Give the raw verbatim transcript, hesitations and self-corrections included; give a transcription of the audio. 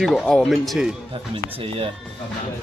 You got oh a mint tea. Peppermint tea, yeah.